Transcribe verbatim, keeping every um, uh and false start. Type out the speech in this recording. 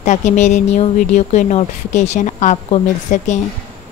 ताकि मेरी new video के नोटिफिकेशन आपको मिल सकें।